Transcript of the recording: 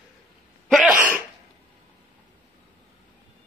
(no speech)